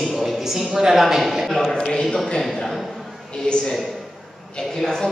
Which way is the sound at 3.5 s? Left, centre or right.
Left.